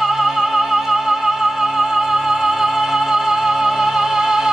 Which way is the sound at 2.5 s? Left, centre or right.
Centre.